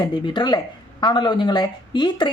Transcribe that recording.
Centimetre അല്ലേ? ആണല്ലോ കുഞ്ഞുങ്ങളെ? ഈ 3.